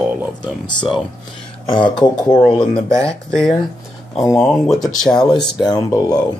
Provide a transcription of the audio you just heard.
All of them. So, CoCoral in the back there, along with the chalice down below.